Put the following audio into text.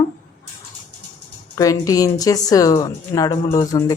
20 inches నడుము loose ఉంది.